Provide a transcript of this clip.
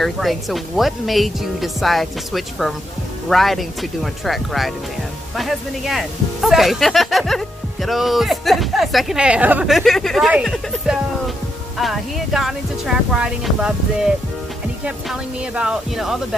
Everything. Right. So what made you decide to switch from riding to doing track riding then? My husband again. Okay. Good old second half. Right. So he had gotten into track riding and loved it. And he kept telling me about, you know, all the